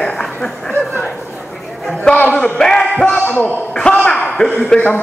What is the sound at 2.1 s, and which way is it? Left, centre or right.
Speech, left.